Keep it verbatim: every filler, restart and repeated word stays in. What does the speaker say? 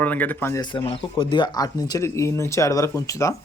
అయితే పనిచేస్తుంది మనకు. కొద్దిగా అటు నుంచి ఈ నుంచి ఆడి వరకు ఉంచుతా.